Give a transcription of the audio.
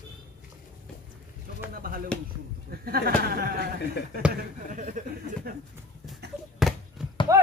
Coba na bahala usul.